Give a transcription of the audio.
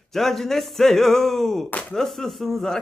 잘 지냈어요? Nasılsınız?